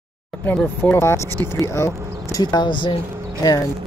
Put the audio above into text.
Number 45630, 2000 and.